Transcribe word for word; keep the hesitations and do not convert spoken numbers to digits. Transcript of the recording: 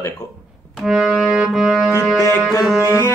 देखो। किते कल्ली।